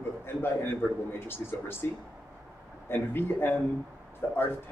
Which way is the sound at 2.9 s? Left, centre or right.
Left.